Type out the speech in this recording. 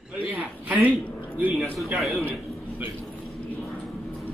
厉害，还有一点手点那种的。对。